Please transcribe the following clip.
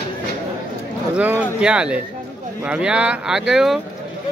क्या हाल है? माविया आ गए हो?